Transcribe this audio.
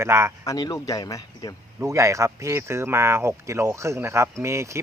เวลา อันนี้ลูกใหญ่ไหมพี่เกม ลูกใหญ่ครับ พี่ซื้อมา6กิโลครึ่งนะครับ มีคลิป